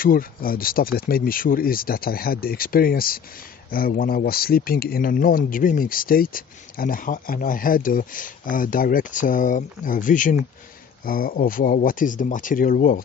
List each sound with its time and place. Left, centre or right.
0.0 s speech: left